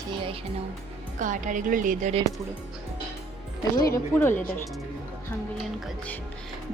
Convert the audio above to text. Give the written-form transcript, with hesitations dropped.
এখানেও কাঠ, আর এগুলো লেদারের পুরো, এগুলো এটা পুরো লেদার, হাঙ্গেরিয়ান কাজ।